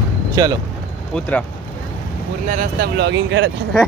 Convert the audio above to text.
चलो उतरा. पूर्ण रस्ता ब्लॉगिंग करत.